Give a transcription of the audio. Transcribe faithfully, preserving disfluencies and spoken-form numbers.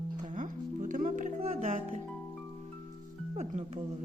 Та будемо прикладати одну половину.